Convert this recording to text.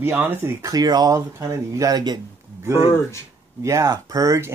Be honest, they clear all the kind of, you gotta get good. Purge. Yeah, purge.